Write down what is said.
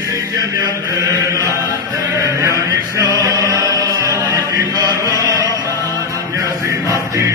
Και μια τρέλα, μια ανοιξιάτικη χαρά, μοιάζει μ' αυτή.